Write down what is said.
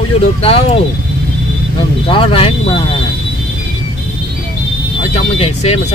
Vô được đâu. Đừng có ráng mà. Ở trong cái kẹt xe mà.